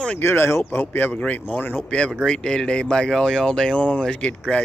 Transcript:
Morning good, I hope. I hope you have a great morning. Hope you have a great day today. By golly, all day long. Let's get cracking.